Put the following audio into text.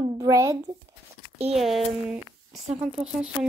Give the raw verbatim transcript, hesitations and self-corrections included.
Bread et euh, cinquante pour cent.